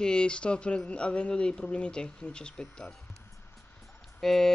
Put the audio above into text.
Sto avendo dei problemi tecnici, aspettate.